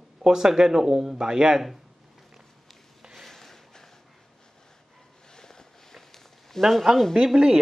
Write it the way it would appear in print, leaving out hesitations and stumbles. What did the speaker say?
o sa ganoong bayan. Nang ang Biblia